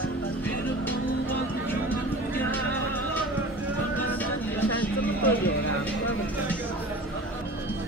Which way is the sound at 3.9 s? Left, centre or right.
Centre.